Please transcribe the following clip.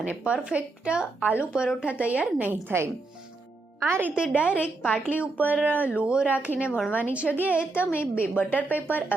અને પરફેક્ટ આલુ પરોઠા તૈયાર નહીં થાય. આ રીતે ડાયરેક્ટ પાટલી ઉપર લુવો રાખીને વણવાની જગ્યાએ તમે બે બટર પેપર.